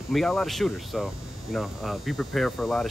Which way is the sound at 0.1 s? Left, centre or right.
Centre.